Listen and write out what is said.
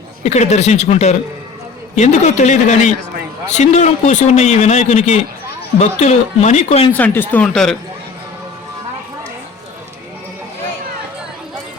ఇక్కడ దర్శించుకుంటారు. ఎందుకో తెలియదు కానీ సింధూరం పూసి ఉన్న ఈ వినాయకునికి భక్తులు మనీ కాయిన్స్ అంటిస్తూ ఉంటారు.